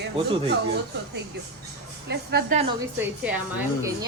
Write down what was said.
ઓછું થઈ ગયું. ઓછો થઈ ગયો. એટલે શ્રદ્ધાનો વિષય છે આમાં એમ કે.